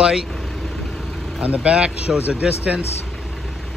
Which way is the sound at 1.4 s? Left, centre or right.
Right.